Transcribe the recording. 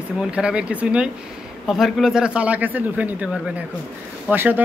মন খারাপের কিছু নেই। অফারগুলো যারা চালাক আছে লুফে নিতে পারবেন এখন। অসাধারণ।